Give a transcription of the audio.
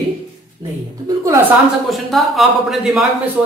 नहीं है। तो बिल्कुल आसान सा क्वेश्चन था, आप अपने दिमाग में सोच।